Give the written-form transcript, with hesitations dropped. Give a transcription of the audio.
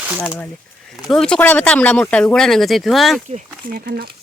लाल वाले. वो भी चुकड़ा तांबडा मोठा भी घोड़ा नंग तू. हाँ. मैं खाना.